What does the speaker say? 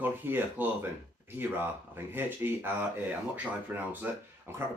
Called Hera Clothing. Hera, I think. H-E-R-A. I'm not sure how I pronounce it. I'm crap with